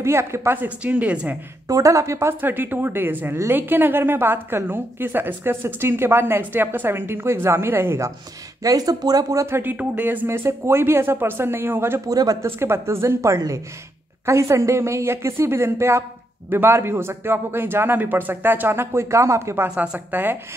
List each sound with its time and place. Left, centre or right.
0.0 s a woman's voice: right
0.6 s speech: right
1.7 s a woman's voice: right
2.4 s a woman's voice: right
8.6 s speech: right
9.5 s a woman's voice: right
10.2 s a woman's voice: right
12.1 s speech: right
12.4 s a woman's voice: right
19.7 s speech: centre
20.1 s speech: right